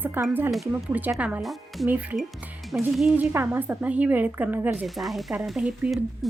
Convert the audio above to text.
काम झालं की मग पुढच्या कामाला मी फ्री. म्हणजे ही जी कामं असतात ना, ही वेळेत करणं गरजेचं आहे, कारण आता हे पीठ.